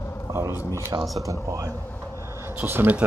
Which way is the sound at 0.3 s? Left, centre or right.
Right.